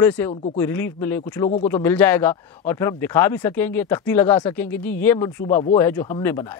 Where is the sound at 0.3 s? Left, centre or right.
Centre.